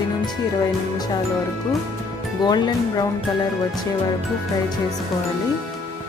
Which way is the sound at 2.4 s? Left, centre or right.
Centre.